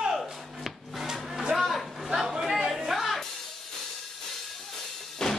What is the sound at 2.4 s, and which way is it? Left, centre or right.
Chatter, centre.